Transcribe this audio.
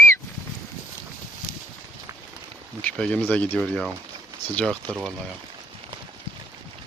Bu köpeğimiz de gidiyor ya. Sıcaktır vallahi ya.